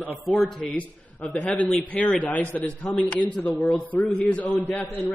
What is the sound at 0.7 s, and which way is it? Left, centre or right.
A man's voice, centre.